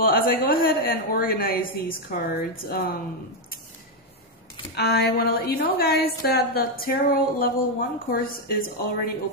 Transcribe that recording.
Well, as I go ahead and organize these cards, I want to let you know, guys, that the Tarot Level 1 course is already open.